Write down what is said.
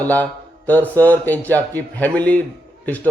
तर सर, त्यांची अख्खी फॅमिली डिस्टर्ब.